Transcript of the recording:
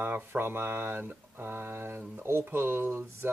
From an Opel.